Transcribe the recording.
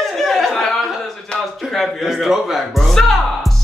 It's like, that was crappy. That's throwback, bro. Stop!